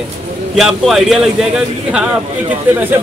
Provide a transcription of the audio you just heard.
कि आपको आइडिया लग जाएगा कि हाँ आपके कितने पैसे।